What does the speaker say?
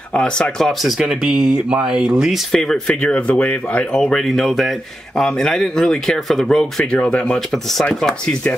Cyclops is going to be my least favorite figure of the wave. I already know that. And I didn't really care for the Rogue figure all that much, but the Cyclops, he's definitely